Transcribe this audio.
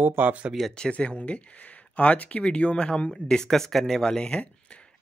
Hope आप सभी अच्छे से होंगे। आज की वीडियो में हम डिस्कस करने वाले हैं।